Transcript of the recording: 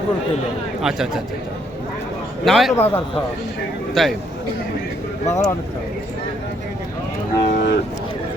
আচ্ছা আচ্ছা আচ্ছা আচ্ছা না হয় বাজার খারাপ। তাই। বাজার অনেক খারাপ।